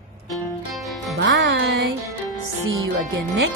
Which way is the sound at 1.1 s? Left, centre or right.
Right.